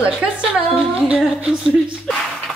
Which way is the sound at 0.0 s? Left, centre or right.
Right.